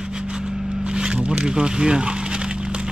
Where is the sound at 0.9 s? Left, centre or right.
Right.